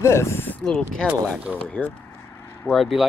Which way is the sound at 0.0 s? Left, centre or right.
Left.